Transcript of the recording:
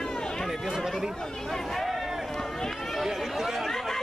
Está nervioso, Patolín.